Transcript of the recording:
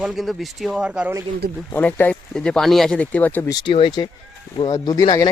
এখন কিন্তু বৃষ্টি হওয়ার কারণে কিন্তু অনেকটাই যে পানি আছে দেখতে পাচ্ছ, বৃষ্টি হয়েছে দুদিন আগে।